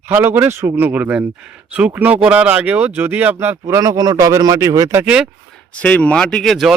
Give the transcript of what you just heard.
ভালো করে শুকনো করবেন। শুকনো করার আগেও যদি আপনার পুরানো কোনো টবের মাটি হয়ে থাকে, সেই মাটিকে জল